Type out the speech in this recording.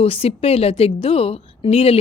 ಸಿಪ್ಪೆ ಎಲ್ಲ ತೆಗೆದು ನೀರಲ್ಲಿ.